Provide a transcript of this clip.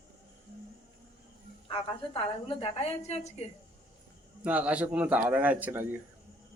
আকাশে তারাগুলো দেখা যাচ্ছে আজকে? না, আকাশে কোনো তারা দেখা যাচ্ছে না আজকে।